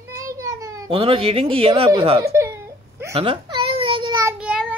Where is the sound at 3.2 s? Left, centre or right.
Right.